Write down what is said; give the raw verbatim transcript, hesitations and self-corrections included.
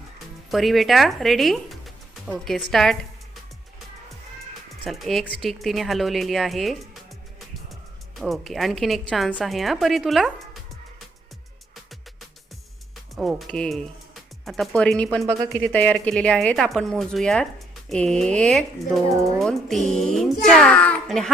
परी बेटा, ready? Okay, start. चल, एक स्टिक तिने हलवलेली आहे. ओके, आणखीन एक चान्स आहे हा परी तुला. ओके, आता परीनी पण बघा किती तयार केलेले आहेत. आपण मोजूयात. एक, दोन, तीन, चार आणि हा.